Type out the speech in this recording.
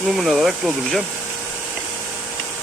Numune olarak dolduracağım.